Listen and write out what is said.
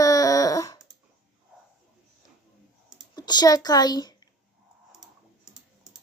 Czekaj.